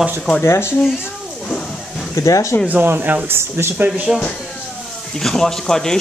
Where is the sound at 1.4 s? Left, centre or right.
Centre.